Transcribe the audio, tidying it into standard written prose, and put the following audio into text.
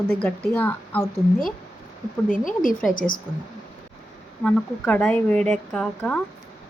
కొద్దిగా గట్టిగా అవుతుంది. ఇప్పుడు దీన్ని డీప్ ఫ్రై చేసుకుందాం. మనకు కడాయి వేడెక్కాక.